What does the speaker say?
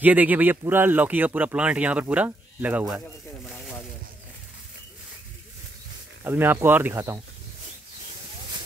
ये देखिए भैया पूरा लौकी का पूरा प्लांट यहाँ पर पूरा लगा हुआ है। अभी मैं आपको और दिखाता हूँ।